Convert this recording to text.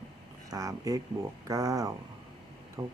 3x บวก 9 เท่า